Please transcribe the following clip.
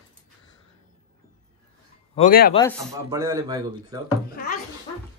हो गया बस। अब बड़े वाले भाई को भी खिलाओ।